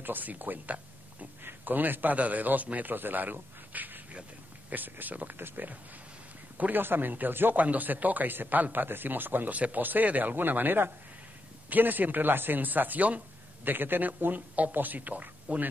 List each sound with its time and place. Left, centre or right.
0.0 s a man's voice: right